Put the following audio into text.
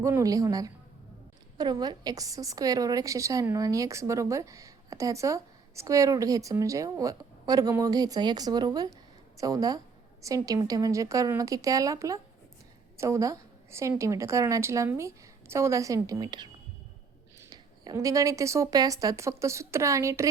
गुणुले होणार, बरोबर. X square बरोबर 196 आणि एक्स बरोबर आता ह्याचं स्क्वेअर रूट घ्यायचं, म्हणजे वर्गमूळ घ्यायचं. एक्स बरोबर 14 सेंटीमीटर, म्हणजे कर्ण किती आला आपला? 14 सेंटीमीटर. कर्णाची लांबी 14 सेंटीमीटर. अगदी गणिते सोपे असतात, फक्त सूत्र आणि ट्रिक.